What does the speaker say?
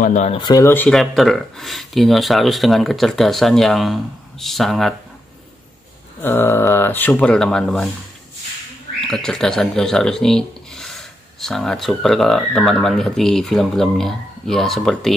Teman-teman, Velociraptor, dinosaurus dengan kecerdasan yang sangat super teman-teman. Kecerdasan dinosaurus ini sangat super kalau teman-teman lihat di film-filmnya ya, seperti